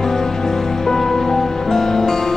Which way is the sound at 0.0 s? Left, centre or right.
Centre.